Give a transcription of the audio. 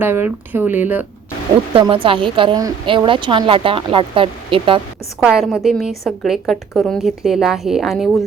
वेळ ठेवलेलं उत्तमच आहे, कारण एवढा छान लाटा लाटता येतात. स्क्वेअरमध्ये मी सगळे कट करून घेतलेलं आहे आणि.